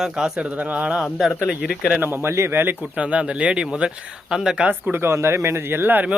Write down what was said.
காசு எடுத்துட்டாங்க. ஆனால் அந்த இடத்துல இருக்கிற நம்ம மல்லியை வேலைக்கு கூட்டிட்டு வந்த அந்த லேடி முதல் அந்த காசு கொடுக்க வந்தாலே மேனேஜர் எல்லாருமே.